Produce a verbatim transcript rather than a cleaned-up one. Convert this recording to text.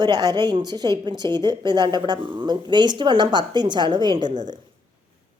ഒരു അര ഇഞ്ച് ഷേപ്പും ചെയ്ത് ഇപ്പം ഏതാണ്ട് ഇവിടെ വേസ്റ്റ് വണ്ണം പത്ത് ഇഞ്ചാണ് വേണ്ടുന്നത്.